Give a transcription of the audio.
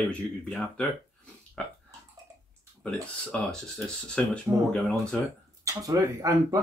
You'd be after. But it's just there's so much more going on to it. Absolutely, and